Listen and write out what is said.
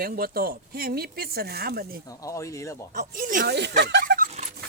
งบ่ตอบแห่งมีปริศนาบัดนี้ เอาอีหลีแล้วบอก เอาอีหลี